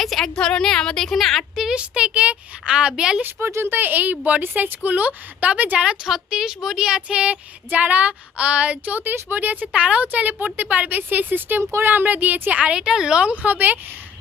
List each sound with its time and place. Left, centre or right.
0.0 s a sound: centre
0.3 s a woman's voice: centre
1.7 s a woman's voice: right
3.4 s speech: right
3.8 s a woman's voice: right
4.4 s speech: right
5.8 s a woman's voice: centre; by 8.8 s right
8.8 s speech: right
9.7 s a woman's voice: right
11.6 s speech: right
11.9 s speech: right
12.8 s speech: centre
13.2 s speech: right